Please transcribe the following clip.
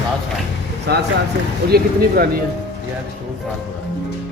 7 साल। 7 साल से। और ये कितनी पुरानी है? ये 100 साल पुरानी।